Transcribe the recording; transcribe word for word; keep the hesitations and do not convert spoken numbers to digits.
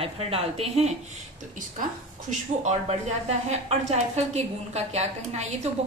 जायफल डालते हैं तो इसका खुशबू और बढ़ जाता है। और जायफल के गुण का क्या कहना, ये तो।